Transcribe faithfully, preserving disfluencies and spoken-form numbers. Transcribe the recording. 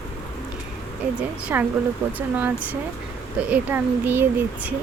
এই যে শাকগুলো কোচানো আছে, তো এটা আমি দিয়ে দিচ্ছি।